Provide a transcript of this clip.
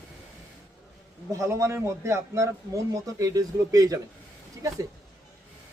ভালো মানের মধ্যে আপনার মন মতো এই ড্রেসগুলো পেয়ে যাবেন, ঠিক আছে?